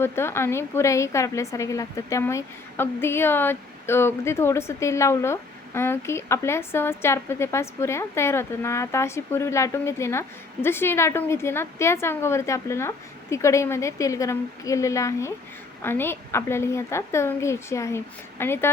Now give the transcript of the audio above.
होतं आणि पुऱ्याही करपल्यासारखे लागतात. त्यामुळे अगदी अगदी थोडंसं तेल लावलं की आपल्या सहज 4 ते 5 पुऱ्या तयार होतात ना. आता अशी पुरी लाटून घेतली ना, जशी लाटून घेतली ना त्याच अंगावरती आपल्याला ती कढईमध्ये तेल गरम केलेलं आहे आणि आपल्याला ही आता तळून घ्यायची आहे. आणि.